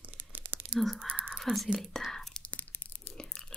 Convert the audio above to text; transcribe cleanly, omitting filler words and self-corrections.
Nos va a facilitar.